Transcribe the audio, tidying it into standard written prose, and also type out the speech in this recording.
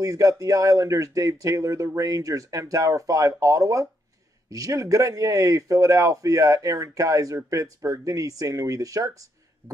He's got the Islanders. Dave Taylor, the Rangers. M Tower 5, Ottawa. Gilles Grenier, Philadelphia. Aaron Kaiser, Pittsburgh. Denis St. Louis, the Sharks.